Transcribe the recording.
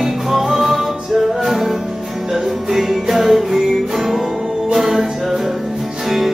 พบเธอ ตั้งแต่ยังไม่รู้ว่าเธอชื่อ